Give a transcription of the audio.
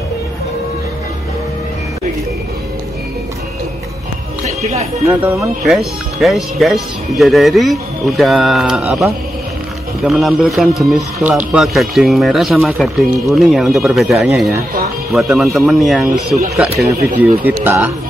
Nah teman-teman, guys, Wijaya Diary udah apa? Udah menampilkan jenis kelapa gading merah sama gading kuning ya, untuk perbedaannya ya. Buat teman-teman yang suka dengan video kita,